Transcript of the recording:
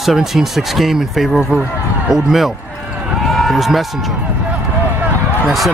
17-6 game in favor of Old Mill. Here's Messenger. That's